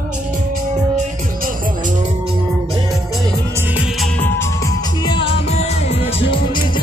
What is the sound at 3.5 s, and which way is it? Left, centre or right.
Music, centre.